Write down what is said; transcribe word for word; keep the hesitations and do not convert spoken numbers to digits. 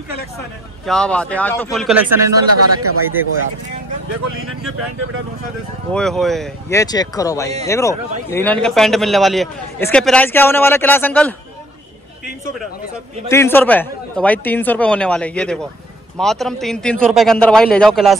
Collection है। क्या बात है, आज तो फुल कलेक्शन इन्होंने लगा रखा है भाई। देखो यार, देखो लीनन के पैंट है बेटा, नौ सौ दस। ओए होए, ये चेक करो भाई, देख लो लीनन के पैंट मिलने वाली है। इसके प्राइस क्या होने वाला है क्लास अंकल? तीन सौ बेटा, तीन सौ रुपए। तो भाई तीन सौ रुपए होने वाले हैं। ये देखो मात्र तीन तीन सौ रुपए के अंदर भाई ले जाओ क्लास।